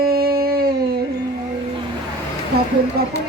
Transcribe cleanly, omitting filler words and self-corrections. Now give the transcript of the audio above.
ขอบคุณ ขอบคุณ